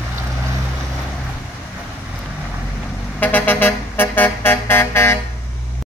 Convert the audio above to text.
(no speech)